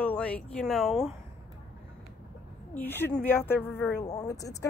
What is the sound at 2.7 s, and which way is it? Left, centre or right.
A woman's voice, centre.